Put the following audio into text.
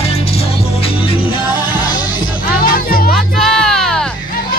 I want water.